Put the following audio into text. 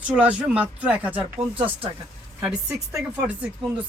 চলে আসবে মাত্র 1050 টাকা। 36 থেকে 46 পর্যন্ত।